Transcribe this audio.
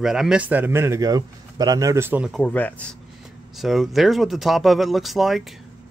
I missed that a minute ago, but I noticed on the Corvettes. So there's what the top of it looks like.